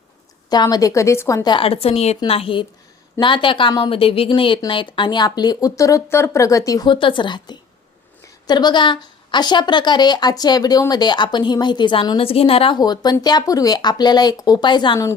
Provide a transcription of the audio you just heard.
त्यामध्ये कधीच कोणत्या अडचणी येत नाहीत ना, त्या कामामध्ये विघ्न येत नाहीत आणि आपली उत्तरोत्तर प्रगती होतच राहते. तर बघा, अशा प्रकारे आजच्या व्हिडिओमध्ये आपण ही माहिती जाणूनच घेणार आहोत. पण त्यापूर्वी आपल्याला एक उपाय जाणून.